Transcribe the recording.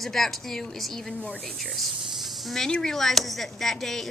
About to do is even more dangerous. Manny realizes that that day.